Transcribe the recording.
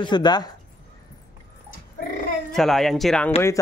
सुद्धा. चला, यांची रांगोळी.